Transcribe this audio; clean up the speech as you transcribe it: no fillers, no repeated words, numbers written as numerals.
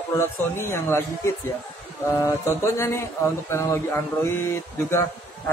Produk Sony yang lagi hits ya. Contohnya nih untuk teknologi Android juga.